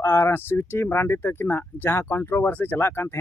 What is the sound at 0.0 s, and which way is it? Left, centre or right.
Speech, left.